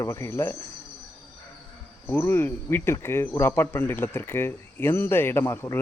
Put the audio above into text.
வகையில் ஒரு வீட்டிற்கு, ஒரு அப்பார்ட்மெண்ட் இல்லத்திற்கு எந்த இடமாக ஒரு